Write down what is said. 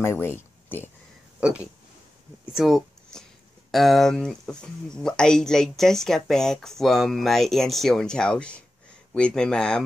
My way there. Okay. So, I just got back from my Aunt Sharon's house with my mom.